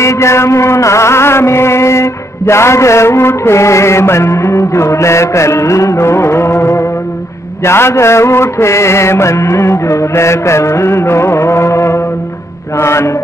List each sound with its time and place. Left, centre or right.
0.0 s mantra: left